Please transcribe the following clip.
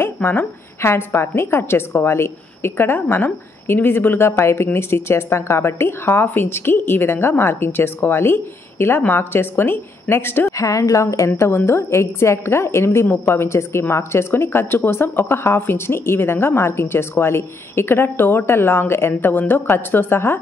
మనం హ్యాండ్స్ పార్ట్ని కట్ చేసుకోవాలి. ఇక్కడ మనం ఇన్విజిబుల్గా పైపింగ్ని స్టిచ్ చేస్తాం కాబట్టి హాఫ్ ఇంచ్కి ఈ విధంగా మార్కింగ్ చేసుకోవాలి. ఇలా మార్క్ చేసుకొని next hand long ఎంత ఉందో ఎగ్జాక్ట్గా 8.75 ఇంచెస్కి మార్క్ చేసుకొని ఖర్చు కోసం ఒక హాఫ్ ఇంచ్ని ఈ విధంగా మార్కింగ్ చేసుకోవాలి. ఇక్కడ టోటల్ లాంగ్ ఎంత ఉందో ఖర్చుతో సహా.